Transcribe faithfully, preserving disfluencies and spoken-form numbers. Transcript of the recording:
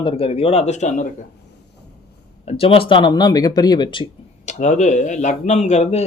உட்காந்துருக்காரு. இதோட அதிர்ஷ்டம் என்ன இருக்குது? பஞ்சமஸ்தானம்னா மிகப்பெரிய வெற்றி. அதாவது லக்னம்ங்கிறது.